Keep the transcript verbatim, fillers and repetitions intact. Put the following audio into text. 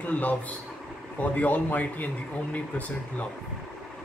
Loves for the Almighty and the Omnipresent Love.